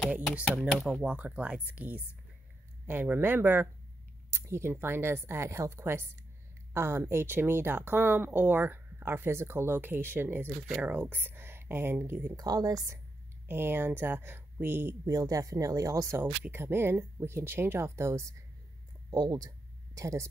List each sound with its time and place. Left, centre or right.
0.6 s speech: centre
1.0 s speech: centre
12.4 s speech: right
13.5 s speech: right
15.0 s speech: right
16.4 s speech: right
19.3 s a sound: right